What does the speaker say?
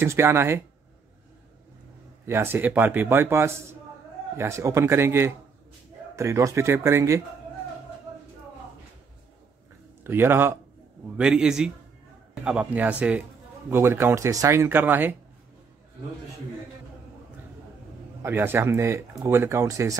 पे आना है, यहाँ से FRP bypass, यहाँ से ओपन करेंगे, 3 डॉट्स पे टैप करेंगे तो यह रहा, वेरी इजी। अब आपने यहाँ से गूगल अकाउंट से साइन इन करना है। अब यहाँ से हमने गूगल अकाउंट से।